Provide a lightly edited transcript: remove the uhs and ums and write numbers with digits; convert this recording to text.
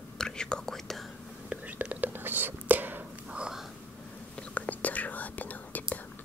Прыщ какой-то. Что тут у нас? Ага. Тут какая-то царапина у тебя.